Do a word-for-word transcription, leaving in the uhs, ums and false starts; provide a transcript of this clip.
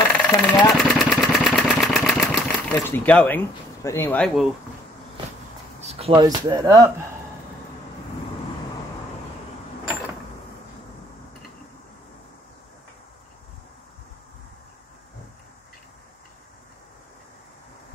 It's coming out. It's actually going, but anyway, we'll just close that up.